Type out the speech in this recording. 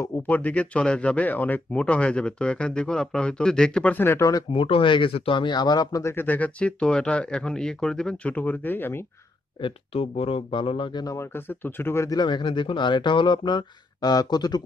উপর দিকে চলে যাবে, অনেক মোটা হয়ে যাবে। তো এখানে দেখুন, আপনারা হয়তো দেখতে পাচ্ছেন এটা অনেক মোটা হয়ে গেছে। তো আমি আবার আপনাদেরকে দেখাচ্ছি। তো এটা এখন ইয়ে করে দিবেন, ছোট করে দিই আমি, এটা তো বড় ভালো লাগে না আমার কাছে, তো ছোট করে দিলাম। এখানে দেখুন, আর এটা হলো আপনার কতটুকু।